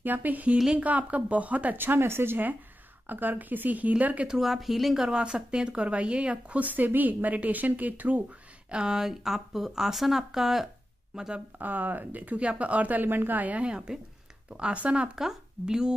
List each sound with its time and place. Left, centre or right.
0.0 s speech: right
1.8 s speech: right
4.4 s speech: centre; by 8.2 s right
8.6 s a woman's voice: centre
11.5 s speech: right
15.1 s speech: centre